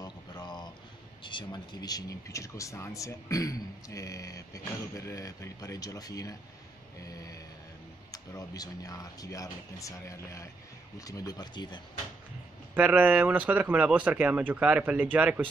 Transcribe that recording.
Però ci siamo andati vicini in più circostanze, e peccato per il pareggio alla fine, però bisogna archiviarlo e pensare alle ultime due partite. Per una squadra come la vostra che ama giocare, palleggiare,